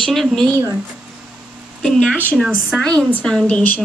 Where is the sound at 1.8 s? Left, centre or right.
Centre.